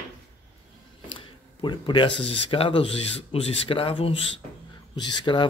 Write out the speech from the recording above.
Por essas escadas, os escravos.